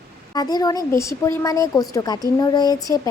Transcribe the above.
তাদের অনেক বেশি পরিমাণে কোষ্ঠকাঠিন্য রয়েছে।